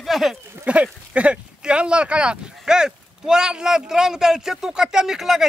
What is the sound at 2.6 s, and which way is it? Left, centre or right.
A man's voice, centre.